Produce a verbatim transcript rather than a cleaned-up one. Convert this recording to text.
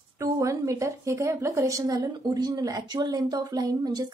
two one meter हे काय आपलं correction झालं. Original actual length of line म्हणजेच.